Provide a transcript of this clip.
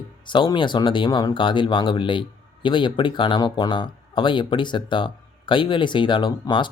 சௌமியா சொன்னதையும் அவன் காதில் வாங்கவில்லை. இவ எப்படி காணாம போனா? அவ எப்படி செத்தா? கைவேலை செய்தாலும்.